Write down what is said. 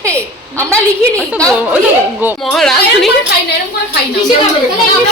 আমরা লিখিনি। মহারাজ। এরকম করে খাই না, এরকম করে খাই না।